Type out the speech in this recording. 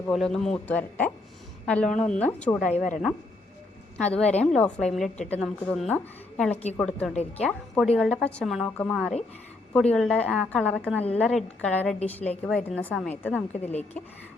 ഇതുപോലെ ഒന്ന് മൂത്ത് വരട്ടെ. നല്ലോണം ഒന്ന് ചൂടായി വരണം. അതുവരെയും ലോ ഫ്ലെയിമിലിട്ടിട്ട് നമുക്കിതൊന്ന് ഇളക്കി കൊടുത്തുകൊണ്ടിരിക്കുക. പൊടികളുടെ പച്ചമണമൊക്കെ മാറി പൊടികളുടെ കളറൊക്കെ നല്ല റെഡിഷിലേക്ക് വരുന്ന സമയത്ത് നമുക്കിതിലേക്ക്